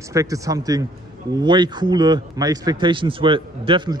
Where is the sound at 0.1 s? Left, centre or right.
Centre.